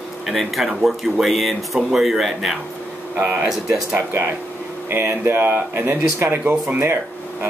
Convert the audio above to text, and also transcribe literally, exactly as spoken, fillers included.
And then kind of work your way in from where you're at now uh, as a desktop guy. And, uh, and then just kind of go from there.